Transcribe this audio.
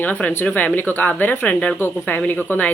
നിങ്ങളെ ഫ്രണ്ട്സിനും ഫാമിലിക്കൊക്കെ അവരെ ഫ്രണ്ടുകൾക്കൊക്കെ ഫാമിലിക്കൊക്കെ ഒന്ന്.